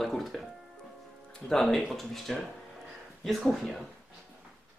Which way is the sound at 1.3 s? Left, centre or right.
Centre.